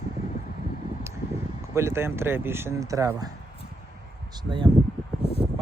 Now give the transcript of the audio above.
Кобилі даємо три, більше не треба. Ще даємо.